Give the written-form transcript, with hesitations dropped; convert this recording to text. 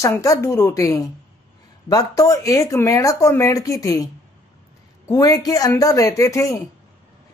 संकट दूर होते हैं। भक्तों, एक मेढक और मेढकी थे, कुएं के अंदर रहते थे।